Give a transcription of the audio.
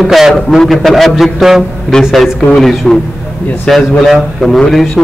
کار مونږ خپل object resize کولی شو، سایز ولا کمولی شو.